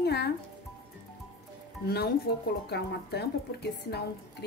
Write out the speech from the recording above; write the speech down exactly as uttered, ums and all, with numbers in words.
Não vou colocar uma tampa, porque senão